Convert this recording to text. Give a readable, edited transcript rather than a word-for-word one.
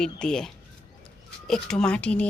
দিয়ে একটু মাটি নিয়ে।